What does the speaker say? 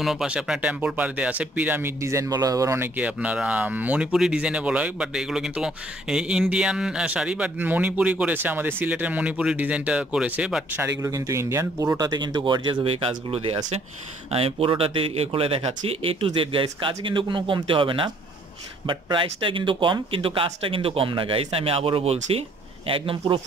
কোনো পাশে আপনার টেম্পল পার দেওয়া আছে, পিরামিড ডিজাইন বলা হয়, আবার অনেকে আপনার মণিপুরি ডিজাইনে বলা হয়, বাট এগুলো কিন্তু ইন্ডিয়ান শাড়ি, বাট মণিপুরি করেছে, আমাদের সিলেটের মণিপুরি ডিজাইনটা করেছে, বাট শাড়িগুলো কিন্তু ইন্ডিয়ান। পুরোটাতে কিন্তু গর্জিয়াস ভাবে কাজগুলো দেওয়া আছে। আমি পুরোটাতে খুলে দেখাচ্ছি A to Z guys. কাজ কিন্তু কোনো কমতে হবে না, বাট প্রাইসটা কিন্তু কম, কিন্তু কাজটা কিন্তু কম না গাইস। আমি আবারও বলছি, একদম পুরো।